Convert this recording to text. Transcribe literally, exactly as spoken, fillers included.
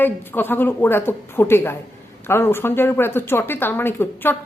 কথাগুলো ওর এত ফোটে গায়ে, কারণ ও সঞ্জয়ের উপর এত চটে, তার মানে কি ও চট।